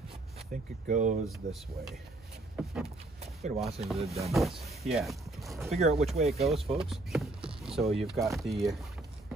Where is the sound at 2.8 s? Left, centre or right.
Centre.